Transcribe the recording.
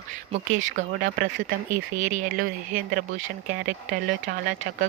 ముఖేష్ గౌడ ప్రస్తుతం ఈ సీరియల్లో రిషేంద్ర భూషణ్ క్యారెక్టర్లో చాలా చక్కగా.